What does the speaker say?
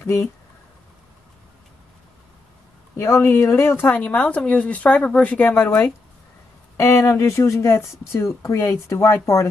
You only need a little tiny amount. I'm using the striper brush again, by the way. And I'm just using that to create the white part.